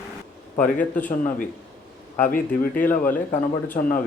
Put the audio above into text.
పరుగెత్తుచున్నవి. అవి దివిటీల వలె కనబడుచున్నవి.